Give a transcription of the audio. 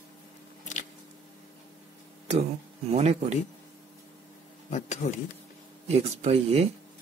তো মনে করি বা ধরি x by A.